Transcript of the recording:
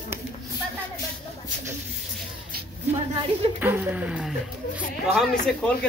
तो हम इसे खोल के।